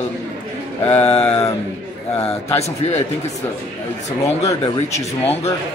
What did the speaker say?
Tyson Fury, I think it's longer, the reach is longer.